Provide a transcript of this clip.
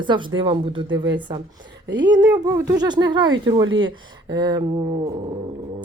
Завжди вам буду дивитися. І не дуже ж не грають ролі.